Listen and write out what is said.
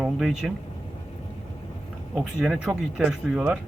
Olduğu için oksijene çok ihtiyaç duyuyorlar.